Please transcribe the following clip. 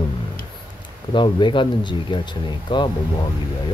그 다음 왜 갔는지 얘기할 차례니까 뭐뭐 하기 위하여.